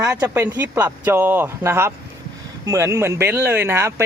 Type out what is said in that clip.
ฮะจะเป็นที่ปรับจอนะครับ เหมือนเบนซ์เลยนะฮะ